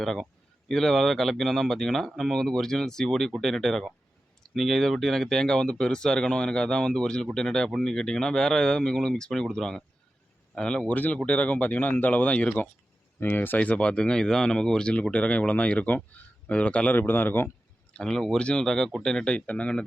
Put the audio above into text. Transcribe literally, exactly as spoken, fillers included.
ரகம். இதில் வர கலப்பினம் தான் பார்த்திங்கன்னா நம்ம வந்து ஒரிஜினல் சிஓடி குட்டை நெட்டை ரகம். நீங்கள் இதை விட்டு எனக்கு தேங்காய் வந்து பெருசாக இருக்கணும், எனக்கு அதான் வந்து ஒரிஜினல் குட்டை நெட்டை அப்படின்னு கேட்டிங்கன்னா வேறு ஏதாவது உங்களுக்கு மிக்ஸ் பண்ணி கொடுத்துருவாங்க. அதனால் ஒரிஜினல் குட்டை ரகம் பார்த்திங்கன்னா இந்த அளவு தான் இருக்கும். நீங்கள் சைஸை பார்த்துங்க, இதுதான் நமக்கு ஒரிஜினல் குட்டை ரகம், இவ்வளோ தான் இருக்கும். இதோட கலர் இப்படி தான் இருக்கும். அதனால் ஒரிஜினல் ரக குட்டை நெட்டை தென்னங்கன்று.